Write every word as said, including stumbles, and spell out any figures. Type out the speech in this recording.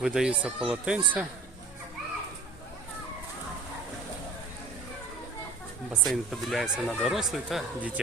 Видаються полотенця. Басейн поділяється на дорослий та дитячий.